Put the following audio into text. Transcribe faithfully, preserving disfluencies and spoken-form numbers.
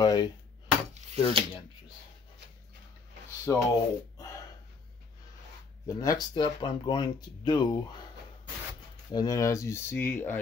By thirty inches. So the next step I'm going to do, and then as you see, I